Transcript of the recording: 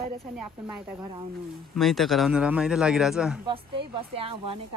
छ नि आफ्नो माइत घर आउनु। माइत घर आउनु रमाइलो लागिरहेछ। बस्दै बस्दै आउँ भनेको।